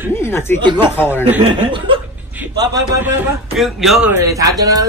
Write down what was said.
น่าสิกินบ่เขานั่น ไปไปไปไปไป คือเดี๋ยวถามจังนะ